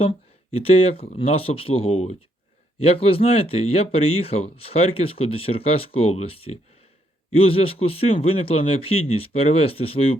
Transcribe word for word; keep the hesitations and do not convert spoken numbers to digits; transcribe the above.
І те, як нас обслуговують. Як ви знаєте, я переїхав з Харківської до Черкаської області, і у зв'язку з цим виникла необхідність перевести свою